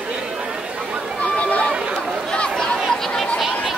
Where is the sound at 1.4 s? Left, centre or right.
Left.